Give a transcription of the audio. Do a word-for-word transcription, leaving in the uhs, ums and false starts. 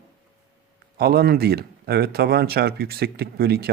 Alanı diyelim. Evet, taban çarpı yükseklik bölü iki.